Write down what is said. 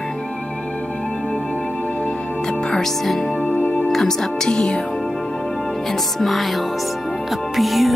The person comes up to you and smiles a beautiful.